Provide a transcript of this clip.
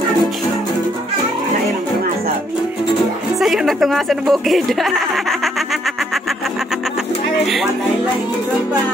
Sayo ng tungasa. Sayo na tungasa ng bukid. Walay lang.